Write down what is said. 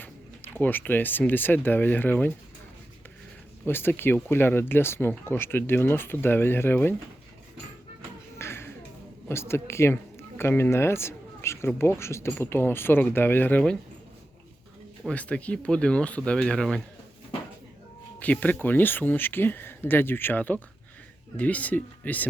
Коштує 79 гривень. Ось такі окуляри для сну коштують 99 гривень. Ось такий камінець, шкребок, щось типу того, 49 гривень. Ось такі по 99 гривень. Такі прикольні сумочки для дівчаток 280.